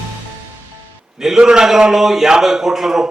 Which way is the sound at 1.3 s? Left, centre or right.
Centre.